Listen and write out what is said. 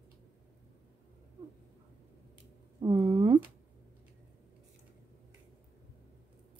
Um.